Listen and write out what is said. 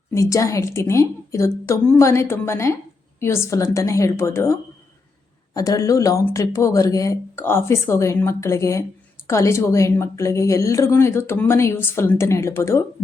ನಿಜ ಹೇಳ್ತೀನಿ, ಇದು ತುಂಬಾ ತುಂಬಾ ಯೂಸ್ಫುಲ್ ಅಂತಲೇ ಹೇಳ್ಬೋದು. ಅದರಲ್ಲೂ ಲಾಂಗ್ ಟ್ರಿಪ್ ಹೋಗೋರಿಗೆ, ಆಫೀಸ್ಗೆ ಹೋಗೋ ಹೆಣ್ಮಕ್ಳಿಗೆ, ಕಾಲೇಜ್ಗೆ ಹೋಗೋ ಹೆಣ್ಮಕ್ಳಿಗೆ ಎಲ್ರಿಗೂ ಇದು ತುಂಬಾ ಯೂಸ್ಫುಲ್ ಅಂತಲೇ ಹೇಳ್ಬೋದು.